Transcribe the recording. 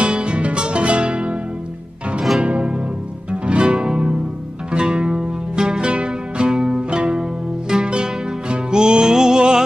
(no speech)